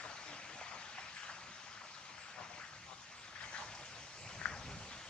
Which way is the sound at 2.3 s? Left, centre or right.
Left.